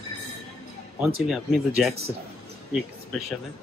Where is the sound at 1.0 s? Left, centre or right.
Centre.